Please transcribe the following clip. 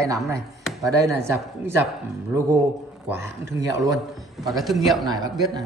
Nắm này. Và đây là dập cũng dập logo của hãng thương hiệu luôn. Và cái thương hiệu này bác biết là.